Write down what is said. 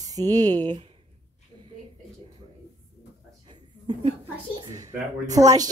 See. The big fidget toys and plushies. Plushies? Is that where you Plushies?